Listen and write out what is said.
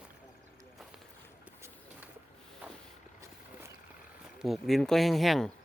ปลูกดินก็แห้งๆ